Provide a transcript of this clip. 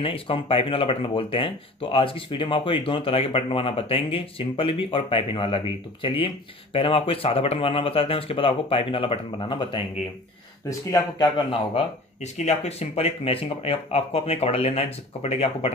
है, इसको हम पाइपिंग वाला बटन बोलते हैं। तो आज की इस वीडियो में आपको ये दोनों तरह के बटन बनाना बताएंगे, सिंपल भी और पाइपिंग वाला भी। तो चलिए पहले हम आपको एक सादा बटन बनाना बताते हैं, उसके बाद आपको पाइपिंग वाला बटन बनाना बताएंगे। तो इसके लिए आपको क्या करना होगा, इसके लिए आपको एक सिंपल एक मैचिंग आपको अपने कपड़ा लेना है, जिस कपड़े के आपको बटन।